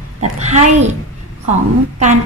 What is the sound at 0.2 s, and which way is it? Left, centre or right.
Speech, centre.